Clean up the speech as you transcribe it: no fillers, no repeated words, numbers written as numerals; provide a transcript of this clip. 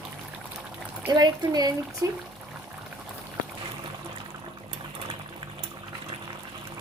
এবার একটু নেড়ে নিচ্ছি।